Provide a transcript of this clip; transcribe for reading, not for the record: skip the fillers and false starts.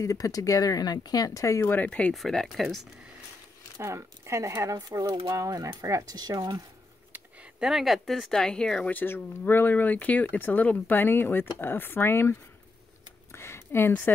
To put together, and I can't tell you what I paid for that because kind of had them for a little while and I forgot to show them. Then I got this die here, which is really, really cute. It's a little bunny with a frame, and